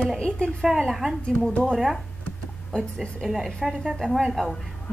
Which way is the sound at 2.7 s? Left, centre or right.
Centre.